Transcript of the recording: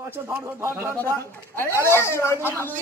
ধর ধর ধর ধর। আরে।